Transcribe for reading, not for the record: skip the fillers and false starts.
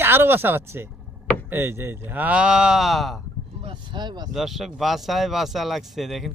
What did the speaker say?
আরো বাসা পাচ্ছে। এই যে, এই যে, হ্যাঁ দর্শক, বাসায় বাসা লাগছে দেখেন।